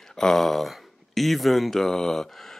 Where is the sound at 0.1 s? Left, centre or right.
Centre.